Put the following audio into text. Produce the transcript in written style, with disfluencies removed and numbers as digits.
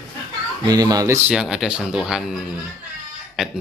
Minimalis yang ada sentuhan etnis.